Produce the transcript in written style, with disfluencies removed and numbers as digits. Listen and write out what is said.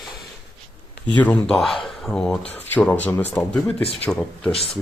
Ерунда. От. Вчора вже не став дивитись, вчора теж.